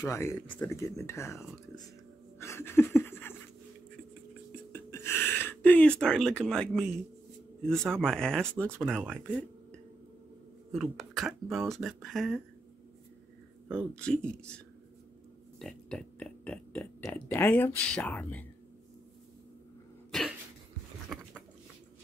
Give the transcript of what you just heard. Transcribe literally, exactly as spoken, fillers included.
Dry it instead of getting a towel, 'cause then you start looking like me. Is this how my ass looks when I wipe it? Little cotton balls left behind. Oh, jeez. That, that, that, that, that, that damn Charmin.